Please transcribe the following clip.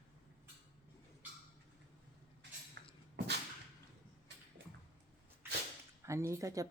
อันนี้ก็จะ